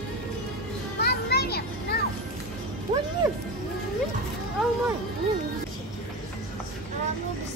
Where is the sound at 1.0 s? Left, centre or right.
Left.